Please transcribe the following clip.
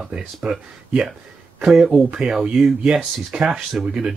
This, but yeah, clear all PLU, yes, is cache, so we're going to